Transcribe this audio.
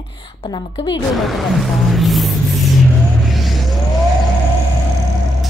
അപ്പം നമുക്ക് വീഡിയോയിലോട്ട് കിടക്കാം.